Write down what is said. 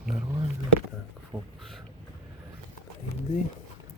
Нормально. Так, фокус. Йди.